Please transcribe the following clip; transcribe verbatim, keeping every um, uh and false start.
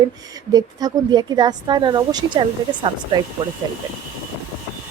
দেখতে থাকুন দিয়া কি দাস্তান, আর অবশ্যই চ্যানেলটাকে সাবস্ক্রাইব করে ফেলবেন।